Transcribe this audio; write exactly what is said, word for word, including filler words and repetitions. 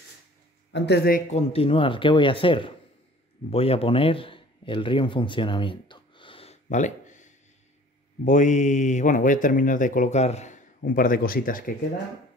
Antes de continuar, ¿qué voy a hacer? Voy a poner el río en funcionamiento, ¿vale? Voy, bueno, voy a terminar de colocar un par de cositas que quedan.